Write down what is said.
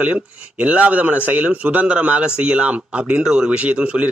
எல்லா விதமான செயலும் சுதந்திரமாக செய்யலாம் அப்படின்ற ஒரு விஷயத்தையும் சொல்லி.